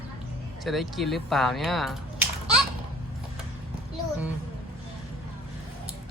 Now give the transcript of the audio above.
จะได้กินหรือเปล่าเนี่ย หลุด อืม